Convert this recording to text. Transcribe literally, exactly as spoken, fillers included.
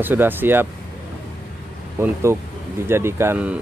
Sudah siap untuk dijadikan.